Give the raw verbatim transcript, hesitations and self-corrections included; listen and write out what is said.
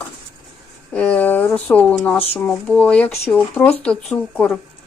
Розсолу нашому, бо якщо просто цукор.